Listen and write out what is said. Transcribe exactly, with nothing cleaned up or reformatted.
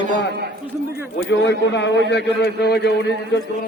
ওই যে ওই কোন ওই যে একজন রয়েছে, ওই যে উনি।